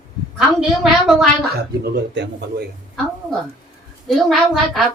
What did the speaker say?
ของยืมแล้วรวยว่ะ ครับ ยิ้มแล้วรวยกับแตงโมพารวยครับ เออยืมแล้วรวยกับ